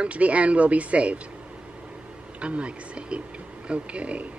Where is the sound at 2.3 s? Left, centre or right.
Right.